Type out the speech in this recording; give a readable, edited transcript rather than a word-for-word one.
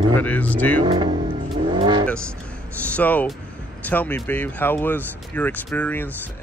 Credit is due. Yes. So, tell me, babe, how was your experience?